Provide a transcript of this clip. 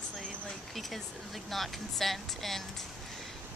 Like, because like not consent and.